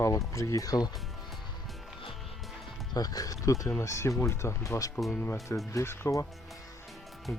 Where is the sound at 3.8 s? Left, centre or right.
Left.